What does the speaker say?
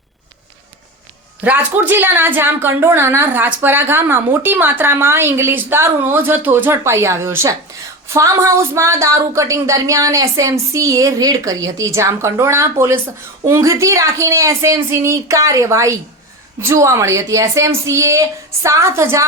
રાજકોટ જિલ્લાના જામકંડોરણાના રાજપરા ગામમાં મોટી માત્રામાં ઇંગ્લિશ દારૂનો જથ્થો ઝડપાઈ આવ્યો છે. ફાર્મ હાઉસમાં દારૂ કટિંગ દરમિયાન એસએમસીએ રેડ કરી હતી. જામકંડોરણા પોલીસ ઊંઘતી રાખીને એસએમસીની કાર્યવાહી જોવા મળી હતી. એસએમસીએ 7,000.